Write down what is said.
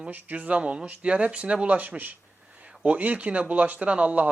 Cüzzam olmuş, diğer hepsine bulaşmış. O ilkine bulaştıran Allah.